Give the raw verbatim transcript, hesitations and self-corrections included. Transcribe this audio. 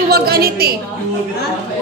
Huwag anite.